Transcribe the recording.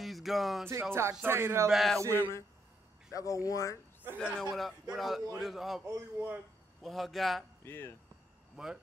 These guns, TikTok show these bad women. That go one. Standing with only one. With her guy. Yeah. But.